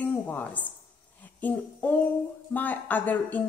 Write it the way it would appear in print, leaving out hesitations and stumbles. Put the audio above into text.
Thing was, in all my other